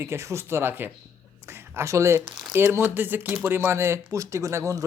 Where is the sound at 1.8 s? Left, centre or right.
Right.